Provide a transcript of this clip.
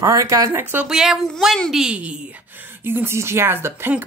Alright guys, next up we have Wendy. You can see she has the pink